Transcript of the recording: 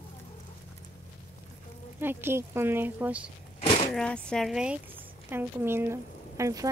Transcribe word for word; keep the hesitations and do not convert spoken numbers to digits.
Aquí conejos raza Rex están comiendo alfalfa.